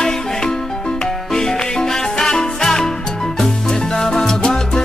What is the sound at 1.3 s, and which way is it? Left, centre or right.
Music, centre.